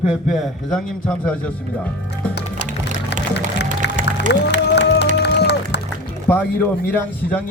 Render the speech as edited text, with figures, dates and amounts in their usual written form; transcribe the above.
협회 회장님 참석하셨습니다. 박일호 밀양시장님.